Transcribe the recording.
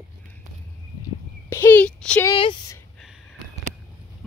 Peaches.